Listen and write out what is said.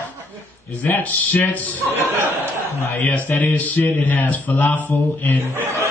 Is that shit? I'm like, yes, that is shit. It has falafel and...